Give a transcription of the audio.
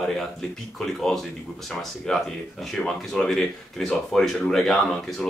alle piccole cose di cui possiamo essere grati. E dicevo, anche solo avere, che ne so, fuori c'è l'uragano, anche solo